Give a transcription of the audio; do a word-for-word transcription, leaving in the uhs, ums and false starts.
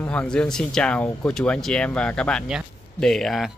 Hoàng Dương xin chào cô chú anh chị em và các bạn nhé. Để à,